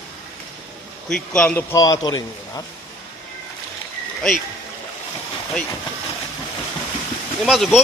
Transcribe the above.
クイックパワートレーニングな。はい。はい。で、まず5